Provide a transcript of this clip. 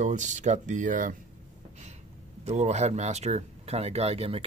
So it's got the little headmaster kind of guy gimmick.